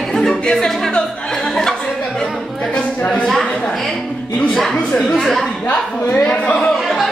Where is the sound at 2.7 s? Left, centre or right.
Left.